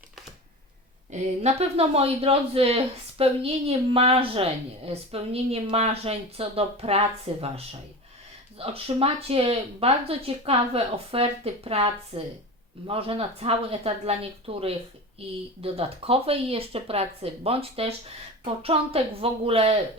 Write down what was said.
Na pewno, moi drodzy, spełnienie marzeń co do pracy waszej. Otrzymacie bardzo ciekawe oferty pracy, może na cały etat dla niektórych i dodatkowej jeszcze pracy, bądź też początek w ogóle.